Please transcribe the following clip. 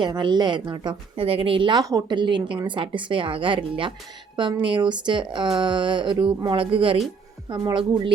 നല്ലതായിരുന്നു കേട്ടോ. അതങ്ങനെ എല്ലാ ഹോട്ടലിലും എനിക്കങ്ങനെ സാറ്റിസ്ഫൈ ആകാറില്ല. അപ്പം നെയ് റോസ്റ്റ്, ഒരു മുളക് കറി, മുളക് ഉള്ളി.